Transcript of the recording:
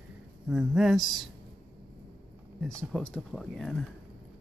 And then this is supposed to plug in.